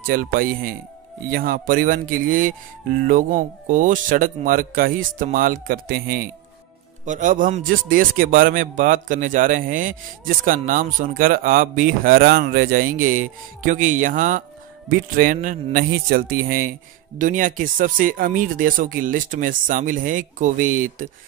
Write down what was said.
चल पाई हैं। यहाँ परिवहन के लिए लोगों को सड़क मार्ग का ही इस्तेमाल करते हैं। और अब हम जिस देश के बारे में बात करने जा रहे हैं, जिसका नाम सुनकर आप भी हैरान रह जाएंगे, क्योंकि यहाँ भी ट्रेन नहीं चलती हैं। दुनिया के सबसे अमीर देशों की लिस्ट में शामिल है कुवैत।